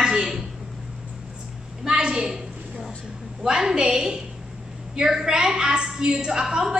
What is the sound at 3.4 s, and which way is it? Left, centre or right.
A woman's voice, centre.